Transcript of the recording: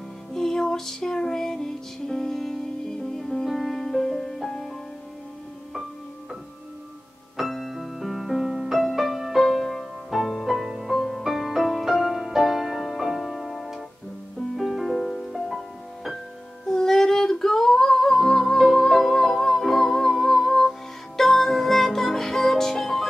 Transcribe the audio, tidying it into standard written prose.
Your serenity. Let it go. Don't let them hurt you.